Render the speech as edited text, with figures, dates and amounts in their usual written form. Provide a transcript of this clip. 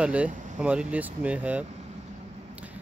पहले हमारी लिस्ट में है।